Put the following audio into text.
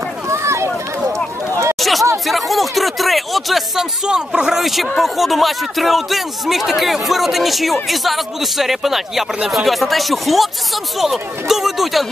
Що ж, хлопці, рахунок 3-3. Отже, Самсон, програючи по ходу матчу 3-1, зміг таки вирвати нічию. І зараз буде серія пенальті. Я принаймні сподіваюся на те, що хлопці Самсону доведуть.